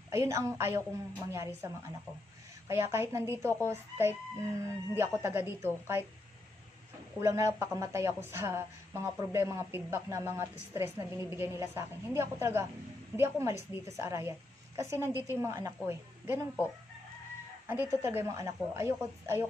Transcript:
Ayun ang ayaw kong mangyari sa mga anak ko. Kaya kahit nandito ako, kahit hindi ako taga dito, kahit kulang na pakamatay ako sa mga problema, mga feedback na mga stress na binibigay nila sa akin, hindi ako umalis dito sa Arayat. Kasi nandito yung mga anak ko eh. Ganun po. Andito talaga yung mga anak ko. Ayoko.